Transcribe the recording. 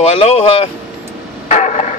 Aloha.